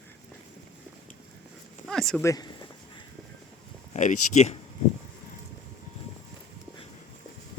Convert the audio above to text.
А сюди річки.